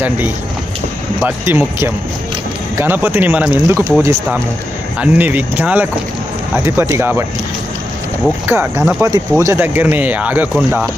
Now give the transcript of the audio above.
అండి, భక్తి ముఖ్యం. గణపతిని మనం ఎందుకు పూజిస్తాము? అన్ని విఘ్నాలకు అధిపతి కాబట్టి. ఒక్క గణపతి పూజ దగ్గరనే ఆగకుండా.